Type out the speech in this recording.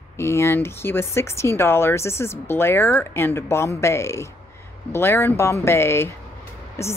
And he was $16. This is Blair and Bombay. Blair and Bombay. This is